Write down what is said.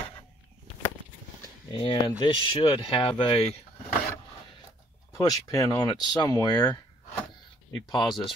And this should have a push pin on it somewhere. Let me pause this.